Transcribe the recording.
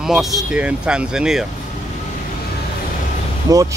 Mosque here in Tanzania. More.